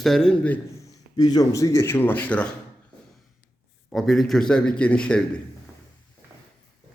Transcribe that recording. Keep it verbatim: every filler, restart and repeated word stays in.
Göstərim və videomuzu yekunlaşdıraq. O belə gözəl bir geniş evdir.